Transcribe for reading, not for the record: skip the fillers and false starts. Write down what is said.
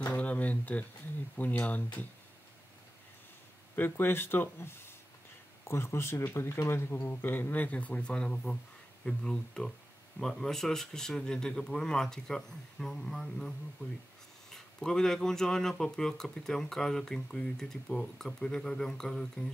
Sono veramente ripugnanti. Per questo consiglio praticamente proprio che non è che FurryFun proprio è brutto, ma solo che se la gente che è problematica, no, ma non così. Può capitare che un giorno proprio capita un caso che in cui che tipo capita un caso che.